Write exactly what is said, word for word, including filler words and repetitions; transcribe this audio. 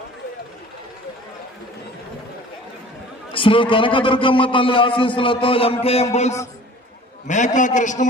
శ్రీ కనకదుర్గమ్మ తల్లి ఆశీస్సులతో MKM bulls Meka Krishna.